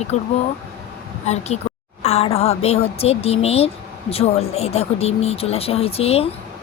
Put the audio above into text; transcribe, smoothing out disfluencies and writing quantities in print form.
করব আর কি, আর হবে হচ্ছে ডিমের ঝোল। এই দেখো ডিম নিয়ে চলে আসা হয়েছে।